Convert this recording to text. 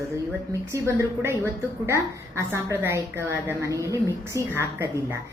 ಇವತ್ತು ಮಿಕ್ಸಿ ಬಂದರೂ ಕೂಡ ಇವತ್ತು ಕೂಡ ಆ ಸಾಂಪ್ರದಾಯಿಕವಾದ ಮನೆಯಲ್ಲಿ ಮಿಕ್ಸಿಗೆ ಹಾಕೋದಿಲ್ಲ.